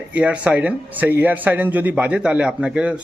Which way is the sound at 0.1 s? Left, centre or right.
Centre.